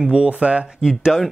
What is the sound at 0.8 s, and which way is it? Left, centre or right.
Speech, centre.